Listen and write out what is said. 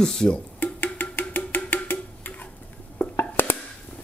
っすよ。